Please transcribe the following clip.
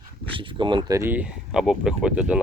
Пишіть в коментарі або приходьте до нас.